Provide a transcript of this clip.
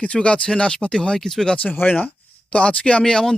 কিছু গাছে নাশপাতি হয়, কিছু গাছে হয় না। তো আজকে আমি এমন